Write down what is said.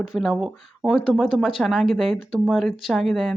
ನಾವು. ಓ, ತುಂಬ ತುಂಬ ಚೆನ್ನಾಗಿದೆ ಇದು, ತುಂಬ ರಿಚ್ ಆಗಿದೆ.